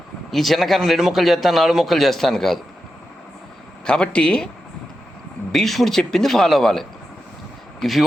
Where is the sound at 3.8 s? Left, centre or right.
Centre.